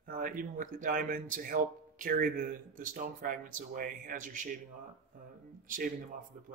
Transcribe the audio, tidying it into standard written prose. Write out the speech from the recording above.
even with the diamond, to help carry the stone fragments away as you're shaving them off of the blade.